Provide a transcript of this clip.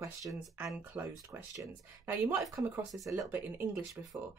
Questions and closed questions. Now you might have come across this a little bit in English before.